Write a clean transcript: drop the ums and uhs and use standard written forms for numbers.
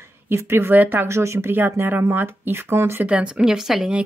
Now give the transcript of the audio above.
И в Privé также очень приятный аромат. И в Confidence. Мне вся линейка.